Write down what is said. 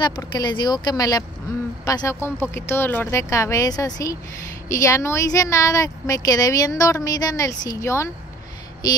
Porque les digo que me la he pasado con un poquito de dolor de cabeza, así. Y ya no hice nada, me quedé bien dormida en el sillón. Y